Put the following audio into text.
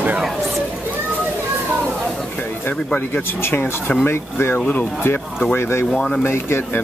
Now. Okay, everybody gets a chance to make their little dip the way they want to make it, and